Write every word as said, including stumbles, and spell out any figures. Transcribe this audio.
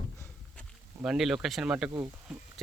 బండి లొకేషన్ మటుకు.